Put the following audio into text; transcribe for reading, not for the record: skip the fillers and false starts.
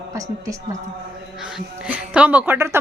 First taste ಮಾಡ್ತೀನಿ. ತೊಗೊಂಬ ಕೊಟ್ರೆ.